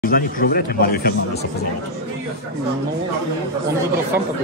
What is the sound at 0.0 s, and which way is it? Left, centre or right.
Speech, left.